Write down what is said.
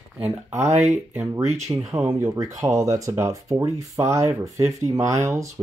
And I am reaching home. You'll recall that's about 45 or 50 miles.